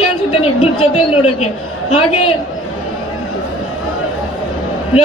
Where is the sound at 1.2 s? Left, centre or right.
Left.